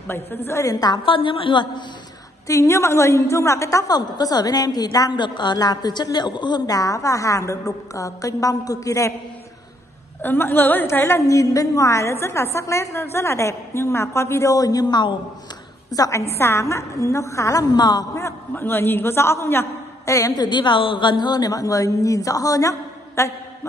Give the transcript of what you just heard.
7 phân rưỡi đến 8 phân nhé mọi người. Thì như mọi người hình dung là cái tác phẩm của cơ sở bên em thì đang được làm từ chất liệu gỗ hương đá và hàng được đục kênh bong cực kỳ đẹp. Mọi người có thể thấy là nhìn bên ngoài nó rất là sắc nét, rất là đẹp, nhưng mà qua video như màu do ánh sáng á, nó khá là mờ. Mọi người nhìn có rõ không nhỉ? Đây, để em thử đi vào gần hơn để mọi người nhìn rõ hơn nhé. Đây.